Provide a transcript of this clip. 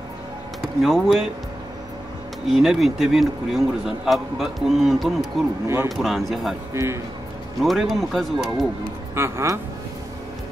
Nyowe haine ebintu ebi ndikuringuriza, omuntu omukuru niwe arikuranzya hare. Nooreeba omukazi waawe ogu?